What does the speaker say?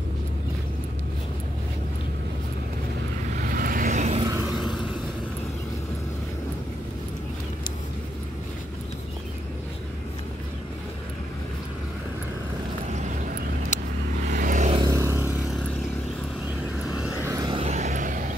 (no speech)